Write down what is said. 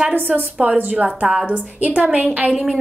Os seus poros dilatados e também a eliminar